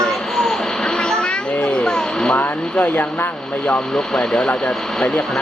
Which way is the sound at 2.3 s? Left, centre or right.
Left.